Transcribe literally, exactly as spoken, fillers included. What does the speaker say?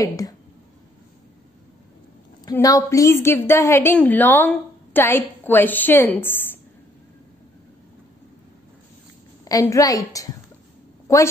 Now please give the heading long type questions and write.